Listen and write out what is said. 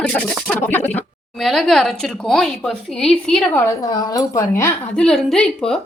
மிளகு அரைச்சிருக்கோம். இப்போ சீரகம் அளவு பாருங்கள். அதுலேருந்து இப்போ.